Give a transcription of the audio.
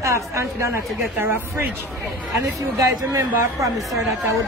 Asked Auntie Donna to get her a fridge. And if you guys remember, I promised her that I would